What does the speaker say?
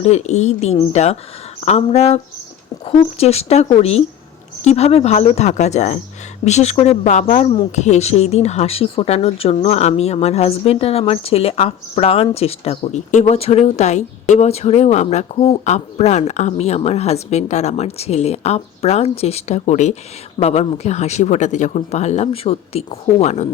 এই দিনটা আমরা খুব চেষ্টা করি কিভাবে ভালো থাকা যায়, বিশেষ করে বাবার মুখে সেই দিন হাসি ফোটানোর জন্য আমি, আমার হাজব্যান্ড আর আমার ছেলে আপ্রাণ চেষ্টা করি। এবছরেও তাই, এবছরেও আমরা খুব আপ্রাণ, আমি, আমার হাজব্যান্ড আর আমার ছেলে আপ্রাণ চেষ্টা করে বাবার মুখে হাসি ফোটাতে যখন পারলাম, সত্যি খুব আনন্দ।